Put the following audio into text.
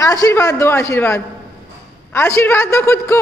आशीर्वाद दो, आशीर्वाद, आशीर्वाद दो खुद को।